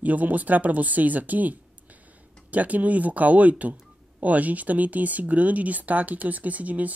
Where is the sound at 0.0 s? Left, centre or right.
Right.